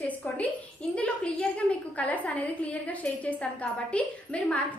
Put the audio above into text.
చేసుకోండి. ఇందులో క్లియర్ గా మీకు కలర్స్ అనేది క్లియర్ గా షేర్ చేస్తాను కాబట్టి మీరు మార్క్.